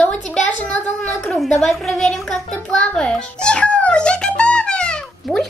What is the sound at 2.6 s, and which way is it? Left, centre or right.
Music, centre.